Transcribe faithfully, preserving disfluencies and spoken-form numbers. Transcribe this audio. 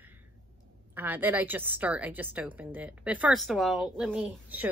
Uh, that I just start, I just opened it. But first of all, let me show